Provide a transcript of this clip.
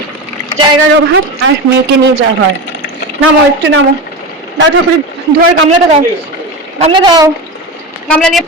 জায়গার অভাব, আর মেয়েকে নিয়ে যাওয়া হয়। নামো একটু, নামো, দাও ঠাকুরের ধোয়ার গামলাটা দাও, গামলা দাও, গামলা নিয়ে।